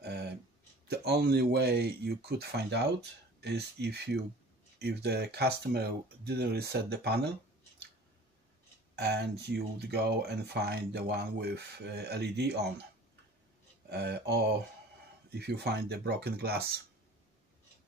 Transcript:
The only way you could find out is if the customer didn't reset the panel, and you would go and find the one with LED on, or if you find the broken glass.